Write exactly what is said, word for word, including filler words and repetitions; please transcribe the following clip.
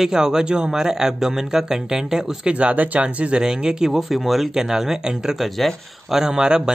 क्या होगा, जो हमारा एब्डोमेन का कंटेंट है उसके ज़्यादा चांसेस रहेंगे कि वो फिमोरल कैनाल में एंटर कर जाए और हमारा।